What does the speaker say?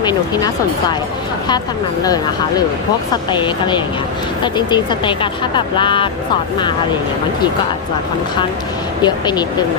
เมนูที่น่าสนใจแทบทั้งนั้นเลยนะคะ หรือพวกสเต็กอะไรอย่างเงี้ย แต่จริงๆสเต็กอะถ้าแบบราดซอสมาอะไรอย่างเงี้ยบางทีก็อาจจะค่อนข้างเยอะไปนิดนึง.